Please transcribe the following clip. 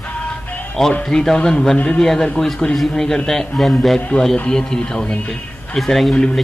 और 3001 पे भी अगर कोई इसको रिसीव नहीं करता है, then back to आ जाती है 3000 पे। इस तरह की इम्प्लीमेंटेशन।